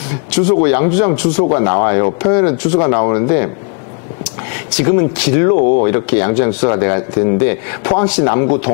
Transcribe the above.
주소고 양주장 주소가 나와요. 표현은 주소가 나오는데 지금은 길로 이렇게 양주장 주소가 되는데 포항시 남구.